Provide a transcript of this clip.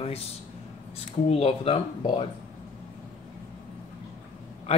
Nice school of them, but I